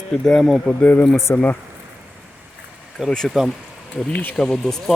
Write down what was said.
Підемо, подивимося на. Коротше, там річка, водоспад.